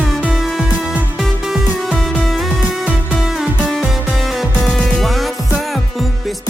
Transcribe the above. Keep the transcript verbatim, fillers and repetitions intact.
WhatsApp.